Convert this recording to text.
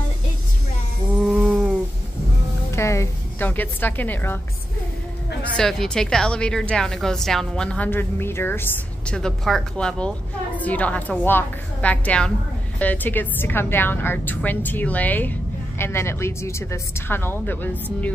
It's red. Ooh. Okay, don't get stuck in it, Rox. So if you take the elevator down, it goes down 100 meters to the park level, so you don't have to walk back down. The tickets to come down are 20 lei, and then it leads you to this tunnel that was new.